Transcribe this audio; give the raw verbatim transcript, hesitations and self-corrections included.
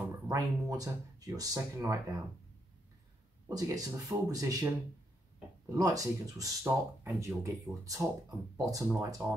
Rainwater to your second light down. Once it gets to the full position, the light sequence will stop and you'll get your top and bottom light on.